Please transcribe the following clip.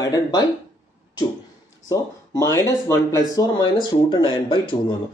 Divided by 2. So -1 plus or minus root 9 by 2 എന്ന് വന്നു.